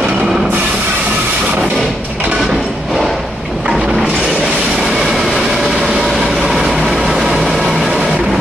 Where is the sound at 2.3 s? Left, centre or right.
Centre.